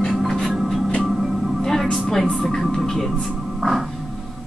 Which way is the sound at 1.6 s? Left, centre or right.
Centre.